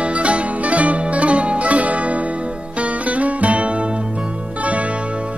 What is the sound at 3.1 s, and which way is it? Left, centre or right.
Music, right.